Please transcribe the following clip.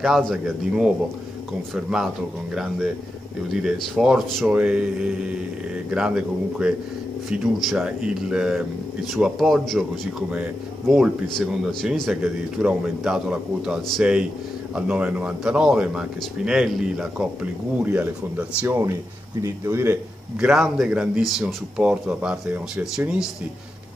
Calza, che ha di nuovo confermato con grande, devo dire, sforzo e grande comunque fiducia il suo appoggio, così come Volpi, il secondo azionista, che addirittura ha aumentato la quota al 6 al 9,99, ma anche Spinelli, la Coop Liguria, le fondazioni. Quindi devo dire grande, grandissimo supporto da parte dei nostri azionisti.